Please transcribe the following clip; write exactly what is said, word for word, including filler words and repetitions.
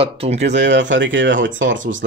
Izével Ferikével, hogy szarcucc.